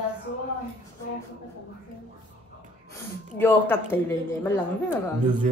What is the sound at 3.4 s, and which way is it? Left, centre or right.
Speech, centre.